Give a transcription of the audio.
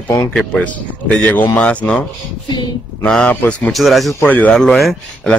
Supongo que pues te llegó más, ¿no? Sí. Nada, pues muchas gracias por ayudarlo, ¿eh? La